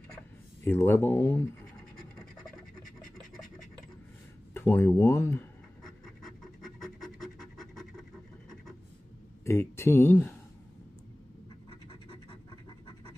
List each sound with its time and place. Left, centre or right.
0.7 s speech: centre
3.0 s scratch: centre
9.4 s speech: centre
12.3 s scratch: centre